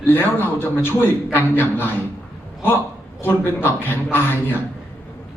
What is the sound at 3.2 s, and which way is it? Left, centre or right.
A man's voice, left.